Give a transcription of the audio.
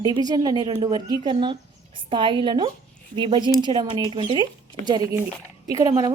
డివిజన్లు అనే రెండు వర్గీకరణ స్థాయిలను విభజించడం అనేటువంటిది జరిగింది. ఇక్కడ మనము.